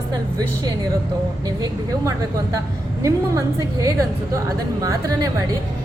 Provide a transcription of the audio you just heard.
Personal wish ಏನಿರುತ್ತೋ, ನೀವು ಹೇಗೆ behave ಮಾಡಬೇಕು ಅಂತ ನಿಮ್ಮ ಮನಸ್ಸಿಗೆ ಹೇಗೆ ಅನಿಸುತ್ತೋ ಅದನ್ನು ಮಾತ್ರನೇ ಮಾಡಿ.